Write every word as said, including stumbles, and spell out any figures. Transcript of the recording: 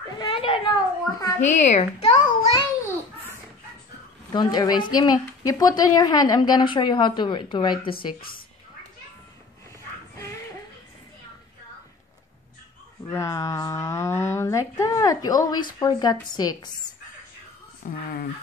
I don't know how. Here. Don't wait. Don't erase. Give me. You put on your hand. I'm gonna show you how to, to write the six. Round like that. You always forgot six. Mm.